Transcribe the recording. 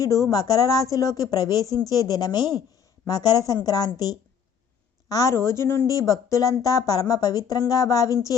సూర్యుడు మకర రాశిలోకి ప్రవేశించే దినమే మకర సంక్రాంతి. ఆ రోజు నుండి భక్తులంతా పరమ పవిత్రంగా భావించే.